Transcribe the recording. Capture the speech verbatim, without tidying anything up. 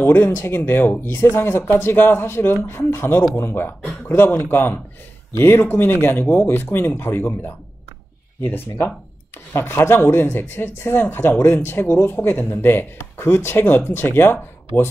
오래된 책인데요. 이 세상에서까지가 사실은 한 단어로 보는 거야. 그러다 보니까 얘를 꾸미는 게 아니고 여기서 꾸미는 건 바로 이겁니다. 이해됐습니까? 그러니까 가장 오래된 책, 세, 세상에서 가장 오래된 책으로 소개됐는데 그 책은 어떤 책이야? Was.